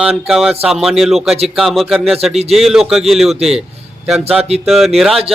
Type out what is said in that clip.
किंवा सामान्य लोकांची कामं करण्यासाठी जे लोक गेले होते त्यांचा तिथं निराश.